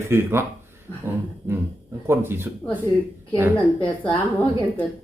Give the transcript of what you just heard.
ถือเนาะ คนสิสุด ว่าสิเขียนนั่น83ว่าเขียน8